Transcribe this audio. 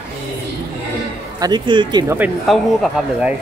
อันนี้คือกลิ่นว่าเป็นเต้าหู้ป่ะครับหรือไง?